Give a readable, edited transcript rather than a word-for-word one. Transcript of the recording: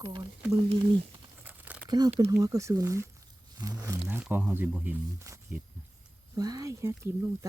ก่อนเบิ่งดีนี่ กำลังเป็นหัวกระสุน อ๋อนี่ละก็เฮาสิบ่เห็นเห็ด ว้ายเฮาจิ้มลงต